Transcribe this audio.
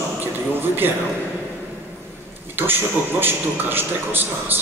Kiedy ją wybierał. I to się odnosi do każdego z nas.